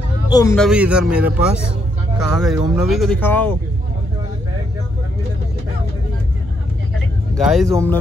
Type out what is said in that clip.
ओम नवी इधर मेरे पास कहाँ गई? ओम नवी को दिखाओ गाइस। ओम।